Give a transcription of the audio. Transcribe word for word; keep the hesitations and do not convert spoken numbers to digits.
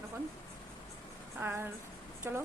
এখন। আর চলো।